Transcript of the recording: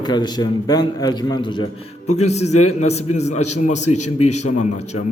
Kardeşlerim, ben Ercüment Hoca. Bugün size nasibinizin açılması için bir işlem anlatacağım.